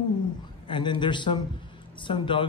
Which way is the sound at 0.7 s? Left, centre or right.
Centre.